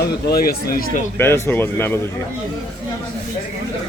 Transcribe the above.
Abi kolay gelsin işte. Ben de sormadım Mehmet Hoca'ya.